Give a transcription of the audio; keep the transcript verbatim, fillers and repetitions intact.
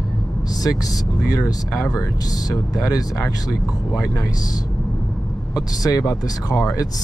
Six liters average, so that is actually quite nice. What to say about this car? It's